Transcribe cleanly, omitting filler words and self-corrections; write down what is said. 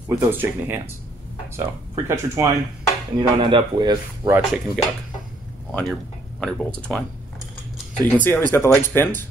with those chickeny hands. So pre-cut your twine, and you don't end up with raw chicken guck on your bolts of twine. So you can see how he's got the legs pinned.